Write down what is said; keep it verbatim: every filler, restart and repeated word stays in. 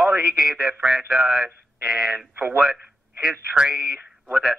All that he gave that franchise and for what his trade, what that